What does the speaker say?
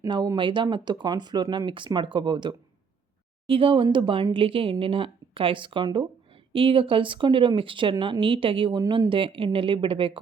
ನಾವು ಮೈದಾ ಮತ್ತು ಕಾರ್ನ್ಫ್ಲೋರ್ನ ಮಿಕ್ಸ್ ಮಾಡ್ಕೋಬೋದು. ಈಗ ಒಂದು ಬಾಣಲಿಗೆ ಎಣ್ಣೆನ ಕಾಯಿಸ್ಕೊಂಡು ಈಗ ಕಲಿಸ್ಕೊಂಡಿರೋ ಮಿಕ್ಸ್ಚರ್ನ ನೀಟಾಗಿ ಒಂದೊಂದೇ ಎಣ್ಣೆಲಿ ಬಿಡಬೇಕು.